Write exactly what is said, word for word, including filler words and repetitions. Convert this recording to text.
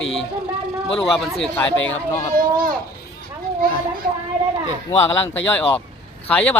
ปี ไม่รู้ว่ามันซื้อขายไปครับเนาะครับ ทั้งวัวทั้งควายเลยค่ะ เอ๊ะงัวกำลังทยอยออก ขายยา